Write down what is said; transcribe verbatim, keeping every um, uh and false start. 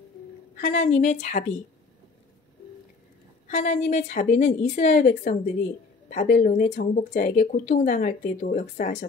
하나님의 자비. 하나님의 자비는 이스라엘 백성들이 바벨론의 정복자에게 고통당할 때도 역사하셨다.